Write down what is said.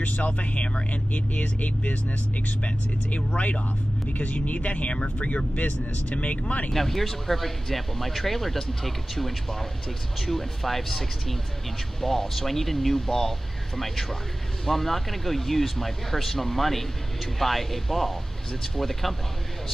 Yourself a hammer, and it is a business expense. It's a write-off because you need that hammer for your business to make money. Now here's a perfect example. My trailer doesn't take a 2-inch ball, it takes a 2 5/16 inch ball. So I need a new ball for my truck. Well, I'm not going to go use my personal money to buy a ball because it's for the company.